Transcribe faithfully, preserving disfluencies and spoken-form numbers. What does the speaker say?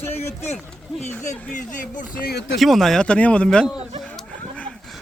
Bursa'ya götür. İzzet bizi Bursa'ya götür. Kim onlar ya? Tanıyamadım ben.